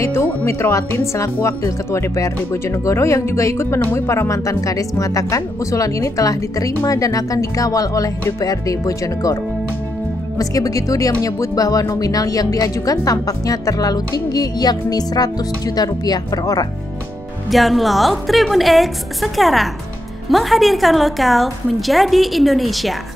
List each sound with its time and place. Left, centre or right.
0.0 s speech: left
4.3 s speech: left
17.5 s a woman's voice: centre